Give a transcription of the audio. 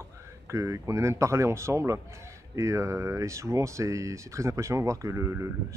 qu'on ait même parlé ensemble. Et souvent, c'est très impressionnant de voir que le